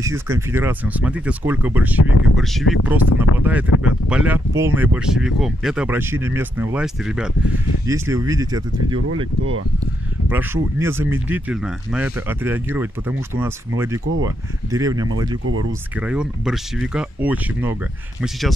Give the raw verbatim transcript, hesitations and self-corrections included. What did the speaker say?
Российской Федерации. Смотрите, сколько борщевик. И борщевик просто нападает, ребят. Поля полные борщевиком. Это обращение местной власти, ребят. Если вы видите этот видеоролик, то прошу незамедлительно на это отреагировать, потому что у нас в Молодяково, деревня Молодяково, Рузский район, борщевика очень много. Мы сейчас